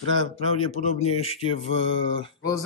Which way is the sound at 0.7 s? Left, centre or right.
Centre.